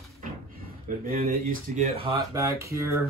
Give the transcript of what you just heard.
But man, it used to get hot back here.